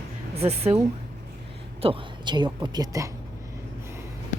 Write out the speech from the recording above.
ЗСУ, то чайок поп'єте.